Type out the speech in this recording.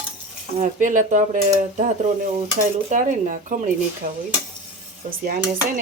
હા, પહેલાં તો આપણે ધાતરો ને એવું છાલ ઉતારીને ખમણી નાખ્યા હોય, પછી આને છે ને.